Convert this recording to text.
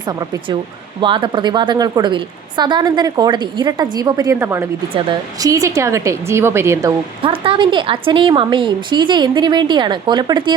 സമർപ്പിച്ചു. വാദപ്രതിവാദങ്ങൾക്കൊടുവിൽ സദാനന്ദന് കോടതി ഇരട്ട ജീവപര്യന്തമാണ് വിധിച്ചത്. ഷീജയ്ക്കാകട്ടെ ജീവപര്യന്തവും. ഭർത്താവിന്റെ അച്ഛനെയും അമ്മയെയും ഷീജ എന്തിനു വേണ്ടിയാണ് കൊലപ്പെടുത്തിയത്?